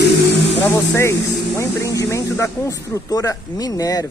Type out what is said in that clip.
Para vocês, um empreendimento da construtora Minerva.